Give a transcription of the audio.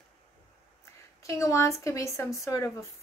King of Wands could be some sort of a